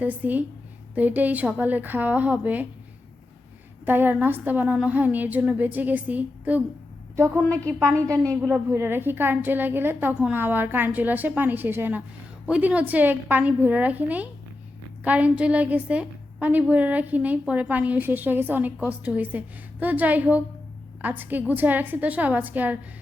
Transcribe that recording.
তো এটাই সকালে খাওয়া হবে, তাই আর নাস্তা বানানো হয়নি, এর জন্য বেঁচে গেছি। তো যখন নাকি পানিটা নিয়ে এগুলো ভরে রাখি, কারেন্ট চলে গেলে তখন আবার কারেন্ট চলে আসে, পানি শেষ হয় না। ওই দিন হচ্ছে পানি ভরে রাখি নেই, কারেন্ট চলে গেছে, পানি ভরে রাখি নেই, পরে পানিও শেষ হয়ে গেছে, অনেক কষ্ট হয়েছে। তো যাই হোক, আজকে গুছায় রাখছি তো সব, আজকে আর।